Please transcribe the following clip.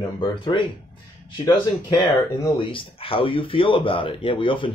Number 3, she doesn't care in the least how you feel about it. Yeah, we often